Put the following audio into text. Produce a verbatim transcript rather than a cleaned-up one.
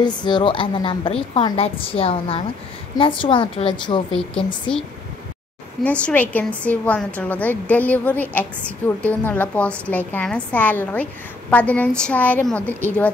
Zero എന്ന നമ്പറിൽ contact ചെയ്യാവുന്നതാണ്. നെക്സ്റ്റ് വന്നിട്ടുള്ള job vacancy next vacancy വന്നിട്ടുള്ളത് ഡെലിവറി എക്സിക്യൂട്ടീവ് എന്നുള്ള പോസ്റ്റിലേക്കാണ്. സാലറി പതിനഞ്ചായിരം മുതൽ ഇരുപത്തി.